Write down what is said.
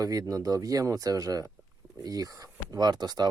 Відповідно до об'єму, це вже їх варто ставити.